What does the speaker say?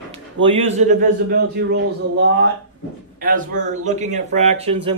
We'll use the divisibility rules a lot as we're looking at fractions, and